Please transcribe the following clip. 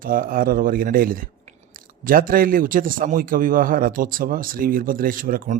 6ರವರೆಗೆ ನಡೆಯಲಿದೆ. ಜಾತ್ರೆಯಲ್ಲಿ ಉಚಿತ ಸಾಮೂಹಿಕ ವಿವಾಹ, ರಥೋತ್ಸವ, ಶ್ರೀ ವೀರಭದ್ರೇಶ್ವರ.